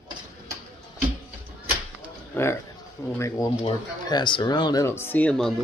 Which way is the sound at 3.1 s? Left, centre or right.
Centre.